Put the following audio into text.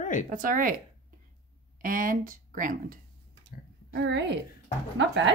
Right. That's all right. And Granlund. All right. Not bad.